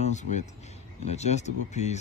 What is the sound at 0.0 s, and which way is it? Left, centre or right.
Speech, left.